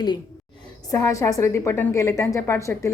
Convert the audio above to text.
दिली. सहा शास्त्रादी पठण केले. त्यांच्या पाठशक्तीला.